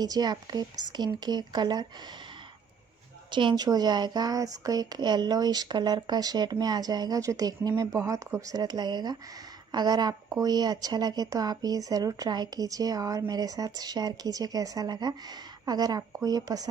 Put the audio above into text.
कीजिए, आपके स्किन के कलर चेंज हो जाएगा, इसको एक येलोइश कलर का शेड में आ जाएगा जो देखने में बहुत खूबसूरत लगेगा। अगर आपको ये अच्छा लगे तो आप ये ज़रूर ट्राई कीजिए और मेरे साथ शेयर कीजिए कैसा लगा। अगर आपको ये पसंद।